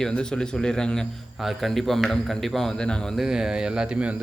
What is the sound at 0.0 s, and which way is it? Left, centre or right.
Speech, centre.